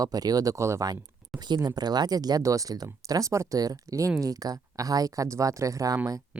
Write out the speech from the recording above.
Періоду коливань. Необхідне приладдя для досліду: транспортир, лінійка, гайка 2-3 грами.